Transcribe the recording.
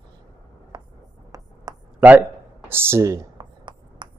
来，使。